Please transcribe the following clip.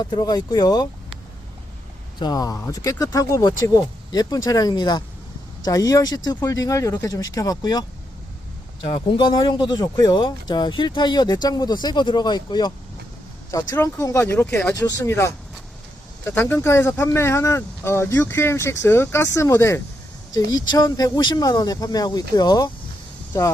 들어가 있고요. 자, 아주 깨끗하고 멋지고 예쁜 차량입니다. 자, 2열 시트 폴딩을 이렇게 좀 시켜봤고요. 자, 공간 활용도도 좋고요. 자, 휠 타이어 내장부도 새거 들어가 있고요. 자, 트렁크 공간 이렇게 아주 좋습니다. 자, 당근카에서 판매하는 뉴 QM6 가스 모델 지금 2150만원에 판매하고 있고요. 자,